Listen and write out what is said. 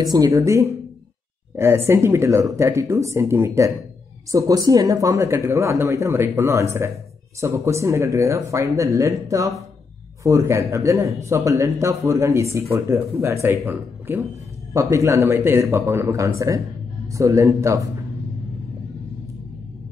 இது வந்து சென்டிமீட்டரில் வரும், 32 centimetre. So question என்ன ஃபார்மில் கேட்டிருக்காங்களோ அந்த மாதிரி தான் நம்ம ரைட் பண்ணோம் ஆன்சரை. ஸோ அப்போ கொஸ்டின் என்ன கேட்டிருக்காங்க? Find the length of fore hand, அப்படி தானே? ஸோ அப்போ length of fore hand is equal to அப்படின்னு ஆன்சர் ரைட் பண்ணணும். ஓகேவா? பப்ளிக்கில் அந்த மாதிரி தான் எதிர்பார்ப்பாங்க நமக்கு ஆன்சரை. So length of